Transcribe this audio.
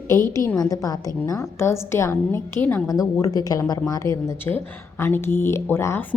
18 வந்து பார்த்திங்கன்னா தேர்ஸ்டே அன்னைக்கு நாங்கள் வந்து ஊருக்கு கிளம்புற மாதிரி இருந்துச்சு. அன்றைக்கி ஒரு ஆஃப்.